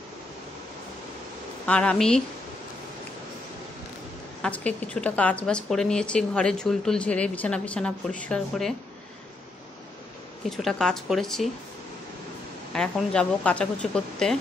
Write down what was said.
আর আমি আজকে কিছুটা কাজ বাজ করে নিয়েছি, ঘরে ঝুলটুল ঝেড়ে বিছানা বিছানা পরিষ্কার করে কিছুটা কাজ করেছি। আর এখন যাব কাচাকুচি করতে।